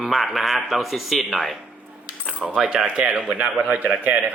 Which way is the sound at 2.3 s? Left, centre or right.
Centre.